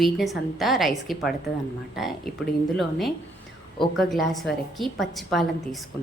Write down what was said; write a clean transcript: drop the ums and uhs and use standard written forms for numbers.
Sweetness అంతా రైస్కి పడుతుంది అనమాట. ఇప్పుడు ఇందులోనే ఒక గ్లాస్ వరకు పచ్చిపాలను తీసుకున్నాను.